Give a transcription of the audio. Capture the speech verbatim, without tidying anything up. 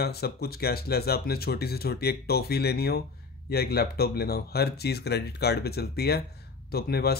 सब कुछ कैशलेस है। आपने छोटी से छोटी एक टॉफ़ी लेनी हो या एक लैपटॉप लेना हो, हर चीज़ क्रेडिट कार्ड पे चलती है। तो अपने पास।